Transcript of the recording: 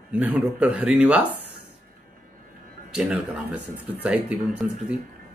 मैं हूं doctor Harinivas. Channel का नाम है संस्कृत साहित्य एवं संस्कृति।